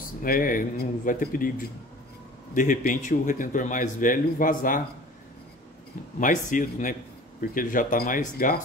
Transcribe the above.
Né? Não vai ter perigo de repente, o retentor mais velho vazar mais cedo, né? Porque ele já está mais gasto.